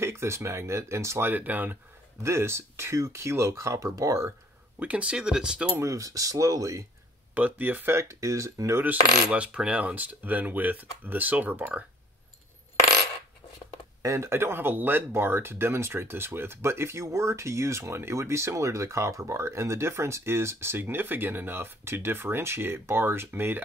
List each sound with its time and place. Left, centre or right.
0.0 s speech: right
1.3 s speech: right
2.2 s speech: right
4.7 s speech: right
5.8 s speech: right
7.3 s speech: right
7.9 s speech: right
9.3 s speech: centre
14.0 s speech: right